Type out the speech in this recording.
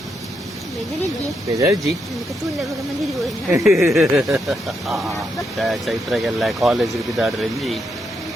ಬೇಜಾರಿಜ್ಜಿ. ಚೈತ್ರಗೆಲ್ಲ ಕಾಲೇಜಿಗೆ ಬಿದ್ದಾಡ್ರೆಂಜಿ.